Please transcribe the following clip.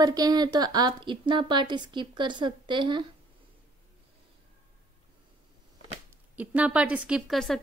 के हैं तो आप इतना पार्ट स्किप कर सकते हैं, इतना पार्ट स्किप कर सकते।